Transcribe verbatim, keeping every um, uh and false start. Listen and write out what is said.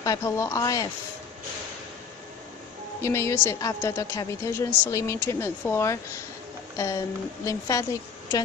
Bipolar R F. You may use it after the cavitation slimming treatment for um, lymphatic drainage.